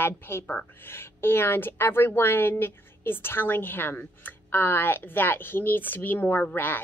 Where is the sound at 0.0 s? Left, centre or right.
Left.